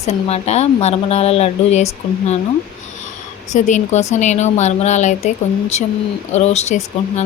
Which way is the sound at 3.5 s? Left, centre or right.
Left.